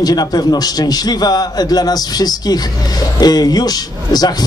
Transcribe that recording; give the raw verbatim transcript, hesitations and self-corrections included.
Będzie na pewno szczęśliwa dla nas wszystkich. Już za chwilę.